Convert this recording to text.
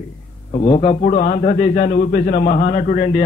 ఒకప్పుడు ఆంధ్రదేశాన్ని ఊపేసిన మహానటుడండి.